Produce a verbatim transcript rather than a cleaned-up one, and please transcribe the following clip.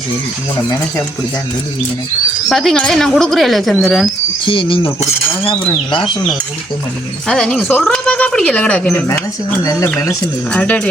உங்களோட மனசு அப்படிதான் தெரியும் எனக்கு. பாத்தீங்களா, நான் கொடுக்குறேன் இல்ல சந்திரன்? சீ, நீங்கள் கொடுத்து தான் சாப்பிட்றீங்க. லாஸ்ட் சொன்னதை கொடுக்க மாட்டேங்க. அதான் நீங்க சொல்ற பார்த்தா பிடிக்கல கிடக்கு. இந்த மனசுங்க நல்ல மனசுங்க. அடடே.